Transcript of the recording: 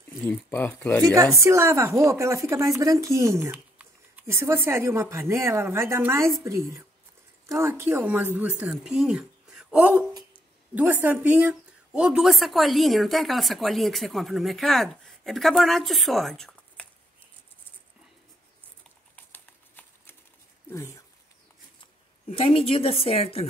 Limpar, clarear. Se lava a roupa, ela fica mais branquinha. E se você arir uma panela, ela vai dar mais brilho. Então, aqui, ó, umas duas tampinhas. Ou duas tampinhas, ou duas sacolinhas. Não tem aquela sacolinha que você compra no mercado? É bicarbonato de sódio. Aí, ó. Não tem medida certa, não.